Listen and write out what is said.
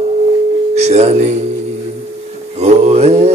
שאני רואה.